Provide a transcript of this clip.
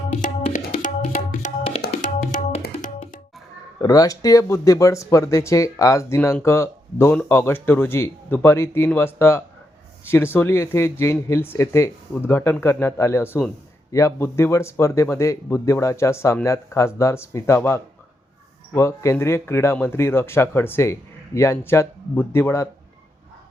राष्ट्रीय बुद्धिबळ स्पर्धेचे आज दिनांक 2 ऑगस्ट रोजी दुपारी 3 वाजता शिरसोली येथे जैन हिल्स येथे उद्घाटन करण्यात आले असून या बुद्धिबळ स्पर्धेमध्ये बुद्धिबळाच्या सामन्यात खासदार स्मिता वाघ व केंद्रीय क्रीडा मंत्री रक्षा खडसे यांच्यात बुद्धिबळात.